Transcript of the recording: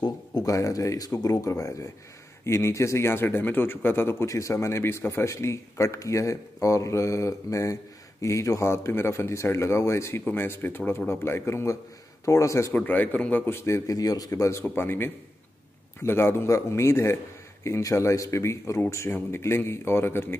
को उगाया जाए, इसको ग्रो करवाया जाए। ये नीचे से यहाँ से डैमेज हो चुका था, तो कुछ हिस्सा मैंने भी इसका फ्रेशली कट किया है और मैं यही जो हाथ पे मेरा फंजीसाइड लगा हुआ है इसी को मैं इस पर थोड़ा थोड़ा अप्लाई करूँगा, थोड़ा सा इसको ड्राई करूँगा कुछ देर के लिए और उसके बाद इसको पानी में लगा दूंगा। उम्मीद है कि इंशाल्लाह इस पर भी रूट्स जो हैं वो निकलेंगी और अगर